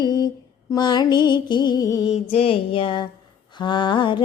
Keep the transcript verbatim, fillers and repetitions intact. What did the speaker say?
మణికి జయ హార.